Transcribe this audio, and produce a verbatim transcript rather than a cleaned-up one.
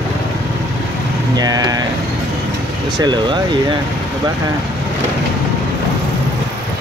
Nhà xe lửa gì ha các bác ha.